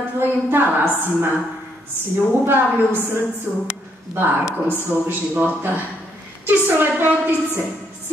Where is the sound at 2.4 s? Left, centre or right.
Right.